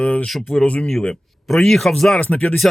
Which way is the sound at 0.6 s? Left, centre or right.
Left.